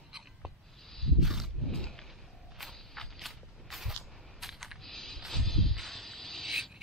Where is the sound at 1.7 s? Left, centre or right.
Centre.